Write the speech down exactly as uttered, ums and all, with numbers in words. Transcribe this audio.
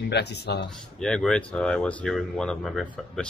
In Bratislava? Yeah, great. Uh, I was hearing one of my best.